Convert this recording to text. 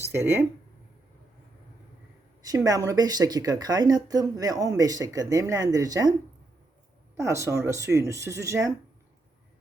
Göstereyim. Şimdi ben bunu 5 dakika kaynattım ve 15 dakika demlendireceğim. Daha sonra suyunu süzeceğim.